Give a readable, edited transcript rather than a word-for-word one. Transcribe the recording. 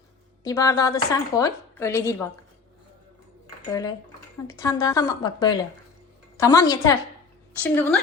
Bir bardağı da sen koy. Öyle değil bak. Böyle. Bir tane daha. Tamam bak böyle. Tamam yeter. Şimdi bunu